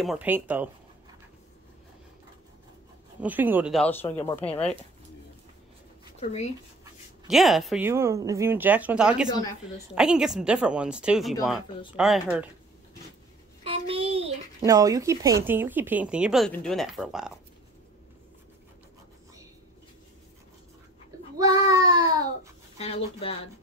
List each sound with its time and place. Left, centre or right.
0.0 s speech: centre
3.2 s speech: centre
4.1 s speech: left
6.1 s speech: left
6.8 s speech: centre
13.7 s child singing: right
14.6 s speech: centre
21.4 s child singing: centre
22.8 s speech: left